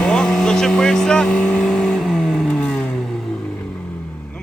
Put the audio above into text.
О, зачепився. Ну,